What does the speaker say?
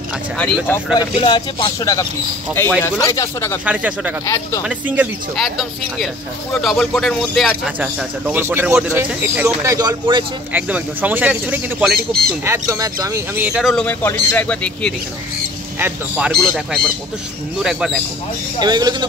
আচ্ছা, আর এই off white গুলো আছে 500 টাকা পিস। অফ হোয়াইট গুলো 450 টাকা। 450 টাকা। একদম। মানে সিঙ্গেল দিচ্ছ? একদম সিঙ্গেল, পুরো ডবল কোটের মধ্যে আছে। আচ্ছা আচ্ছা আচ্ছা, ডবল কোটের মধ্যে রয়েছে, একটু লোমটায় জল পড়েছে। একদম একদম, সমস্যা কিছু নেই, কিন্তু কোয়ালিটি খুব সুন্দর। একদম একদম। আমি এটারও লোমের কোয়ালিটিটা একবার দেখিয়ে দিই। একদম পারগুলো দেখো একবার, কত সুন্দর একবার দেখো। এবং এগুলো কিন্তু